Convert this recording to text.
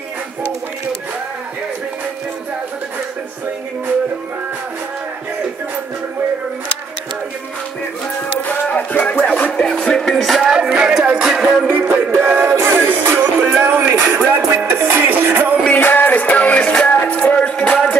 Four-wheel drive, spinning them tires with a grip and slinging mud a mile high. If you're wondering where am I am on that mile wide. Truck route with that flipping slide, my tires get down deep, they dive. Snorkel on it, ride with the fish, homie honest on this ride. First run.